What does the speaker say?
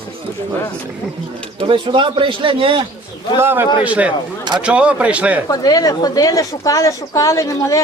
То ви сюди прийшли, ні? Куди ви прийшли? А чого прийшли? Ходили, ходили, шукали, шукали, не могли.